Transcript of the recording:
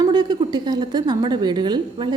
നമ്മുടെയൊക്കെ കുട്ടിക്കാലത്ത് നമ്മുടെ വീടുകളിൽ വളരെ